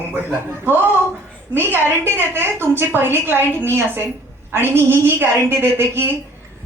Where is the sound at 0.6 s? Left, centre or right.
Right.